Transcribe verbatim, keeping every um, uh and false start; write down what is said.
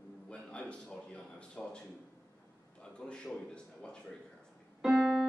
When I was taught young, I was taught to, I'm gonna show you this now, watch very carefully.